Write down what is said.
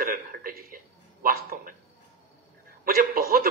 रेनहर्ट जी है। वास्तव में मुझे बहुत।